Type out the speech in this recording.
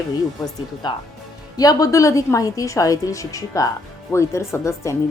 वेळी उपस्थित होता. याबद्दल अधिक माहिती शाळेतील शिक्षिका व इतर सदस्यांनी.